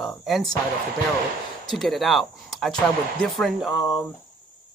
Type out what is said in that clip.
end side of the barrel to get it out. I tried with different